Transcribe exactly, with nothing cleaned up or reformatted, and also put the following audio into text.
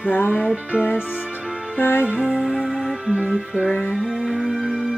Thy best, thy heavenly friend.